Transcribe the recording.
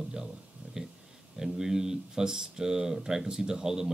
Java. Okay, and we'll first try to see the how the